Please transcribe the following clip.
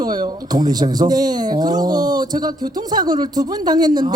동네 시장에서? 네. 그리고 제가 교통사고를 2번 당했는데.